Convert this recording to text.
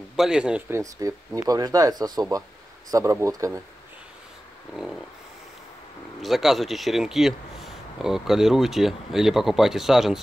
Болезнями, в принципе, не повреждается особо с обработками. Заказывайте черенки, колеруйте или покупайте саженцы.